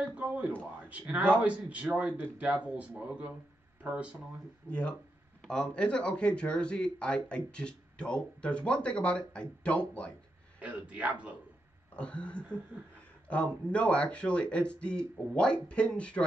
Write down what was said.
Goalie to watch. And I always enjoyed the Devils logo, personally. Yep. It's an okay jersey. I just don't. There's one thing about it I don't like. El Diablo. No, actually, it's the white pinstripe.